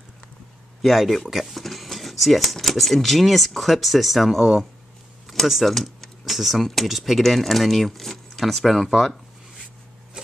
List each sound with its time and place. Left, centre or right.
0.8 s speech: centre
10.2 s vehicle: centre